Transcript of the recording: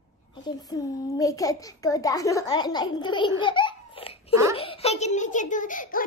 I can make it go down and I'm doing this. Huh? I can make it go.